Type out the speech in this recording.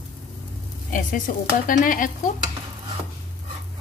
ऐसे से ऊपर करना है एग को।